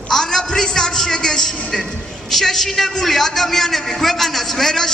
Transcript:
არაფრის არ შეგეშინდეთ. შეშინებული ადამიანები ქვეყანას ვერ.